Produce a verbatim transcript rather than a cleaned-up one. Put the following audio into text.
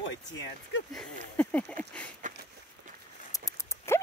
Boy, Chance. Good boy. Come